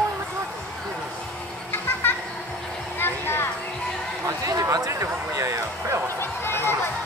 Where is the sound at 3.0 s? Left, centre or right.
Left.